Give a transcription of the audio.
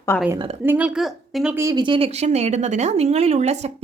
പറയുന്നത്. നിങ്ങൾക്ക് ഈ വിജയ ലക്ഷ്യം നേടുന്നതിന് നിങ്ങളിലുള്ള ശക്തി.